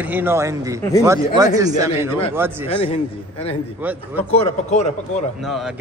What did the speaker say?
He no Hindi. هندي. أنا هندي، أنا هندي. What this? أنا هندي، أنا هندي. What? پكورة پكورة پكورة. No.